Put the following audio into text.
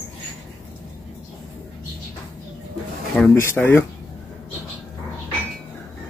Harvest tayo.